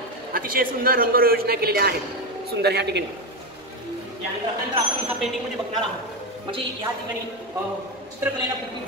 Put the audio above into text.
अतिशय सुंदर रंगयोजना केलेल्या आहे सुंदर ह्या ठिकाणी. यानंतर आपण ह्या पेंटिंगमध्ये बघणार आहोत, म्हणजे या ठिकाणी चित्रकलेला खूप.